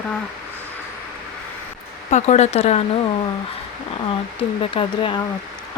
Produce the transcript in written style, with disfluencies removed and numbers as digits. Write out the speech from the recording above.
ಪಕೋಡ ಥರನೂ ತಿನ್ನಬೇಕಾದ್ರೆ.